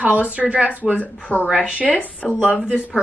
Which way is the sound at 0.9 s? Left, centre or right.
Left.